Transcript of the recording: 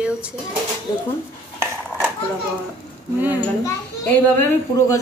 দেখুন খোলা হয়ে গেল। এইভাবে আমি পুরো গজা।